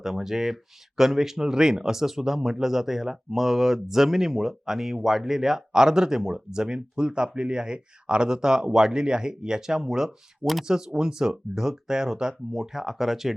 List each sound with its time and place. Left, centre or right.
0.0 s speech: centre
10.4 s speech: centre
10.7 s speech: centre